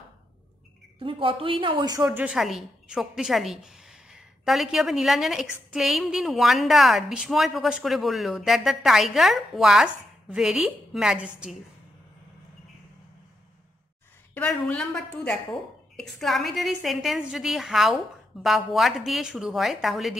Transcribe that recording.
তুমি কতই না ঐশ্বর্যশালী, শক্তিশালী। তাহলে কি হবে? নীলাঞ্জনা exclaimed in wonder, বিস্ময় প্রকাশ করে বলল, that the tiger was very majestic. এবার রুল নাম্বার 2 দেখো, এক্সক্লামেটরি সেন্টেন্স যদি হাউ বা হোয়াট দিয়ে শুরু হয় তাহলে।